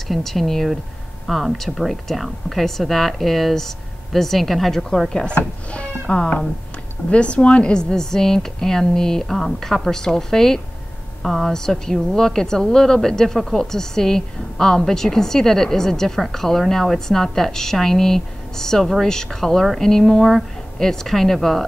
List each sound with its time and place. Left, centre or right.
0.1 s speech: centre
5.1 s a woman's voice: centre